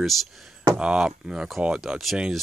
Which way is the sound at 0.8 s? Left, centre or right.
Centre.